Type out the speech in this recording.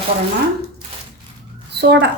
போகிறோன்னா சோடா.